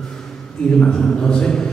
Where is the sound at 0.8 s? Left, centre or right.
Centre.